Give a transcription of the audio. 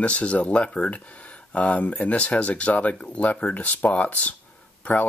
This is a leopard, and this has exotic leopard spots.